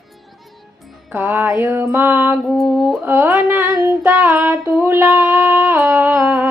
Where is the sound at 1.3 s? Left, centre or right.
Right.